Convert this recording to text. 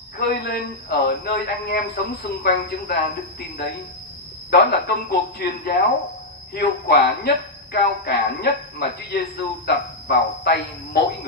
Khơi lên ở nơi anh em sống xung quanh chúng ta đức tin đấy. Đó là công cuộc truyền giáo hiệu quả nhất, cao cả nhất mà Chúa Giêsu đặt vào tay mỗi người.